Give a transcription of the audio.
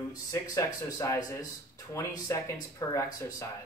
6 exercises, 20 seconds per exercise.